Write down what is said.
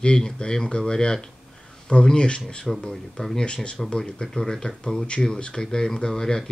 Денег, а им говорят по внешней свободе, которая так получилась, когда им говорят.